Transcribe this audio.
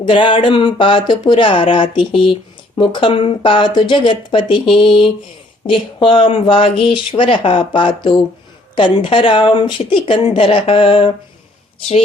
घ्राणं पातु पुरारातिः, मुखं पातु जगत्पतिः, जिह्वां वागीश्वरः पातु, कन्धरां शितिकन्धरः।